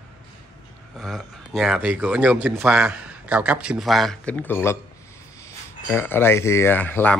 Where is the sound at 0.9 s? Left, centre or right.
Centre.